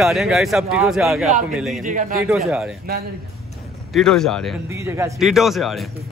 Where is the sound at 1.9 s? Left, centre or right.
Right.